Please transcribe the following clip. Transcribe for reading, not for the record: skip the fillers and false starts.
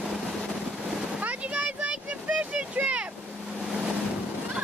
How'd you guys like the fishing trip?